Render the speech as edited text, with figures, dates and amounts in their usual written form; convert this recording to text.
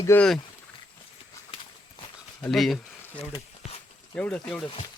ग आली. एवढंच एवढंच एवढंच.